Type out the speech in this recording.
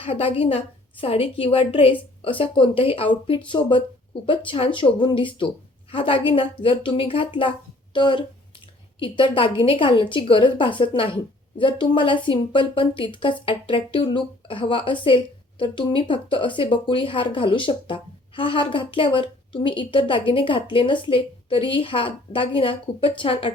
हा दागिना साडी किंवा ड्रेस अशा कोणत्याही आउटफिटसोबत खूपच छान शोभून दिसतो. हा दागिना जर तुम्ही घातला तर इतर दागिने घालण्याची गरज भासत नाही. जर तुम्हाला सिंपल पण तितकाच अट्रॅक्टिव्ह लुक हवा असेल तर तुम्ही फक्त असे बकुळी हार घालू शकता. हा हार घातल्यावर तुम्ही इतर दागिने घातले नसले तरीही हा दागिना खूपच छान.